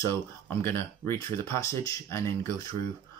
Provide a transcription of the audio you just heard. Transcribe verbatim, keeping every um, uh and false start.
So I'm gonna read through the passage and then go through.